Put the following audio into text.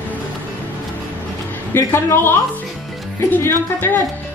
You going to cut it all off? Make sure you don't cut their head.